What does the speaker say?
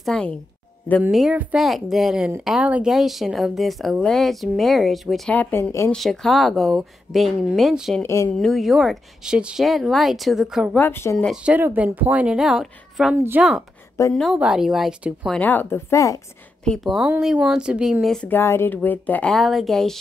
Same. The mere fact that an allegation of this alleged marriage, which happened in Chicago, being mentioned in New York should shed light to the corruption that should have been pointed out from jump. But nobody likes to point out the facts. People only want to be misguided with the allegations.